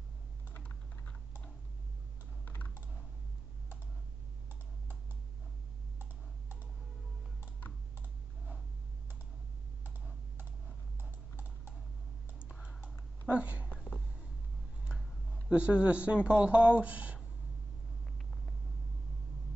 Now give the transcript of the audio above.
Okay, this is a simple house.